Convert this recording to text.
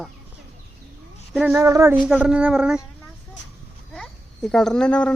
ഇതിനെന്നാ കളറാടി? ഈ കളറിന് എന്നാ പറയണേ? ഈ കളറിന് എന്നാ പറയണേ?